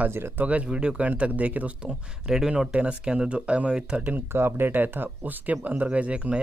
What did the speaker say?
हाजिर है। तो गाइस वीडियो के एंड तक देखिए दोस्तों, Redmi Note 10s के अंदर जो MIUI 13 का अपडेट आया था उसके अंदर गाइस एक नया